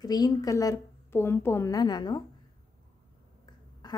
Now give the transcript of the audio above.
Green colour ಪೋಮ್ ಪೋಮ್ನ ನಾನು.